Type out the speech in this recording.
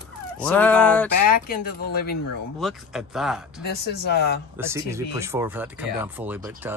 What? So we go back into the living room. Look at that. This is a The seat needs to be pushed forward for that to come down fully, but